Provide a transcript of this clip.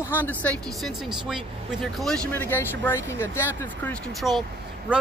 Honda Safety Sensing Suite with your collision mitigation braking, adaptive cruise control,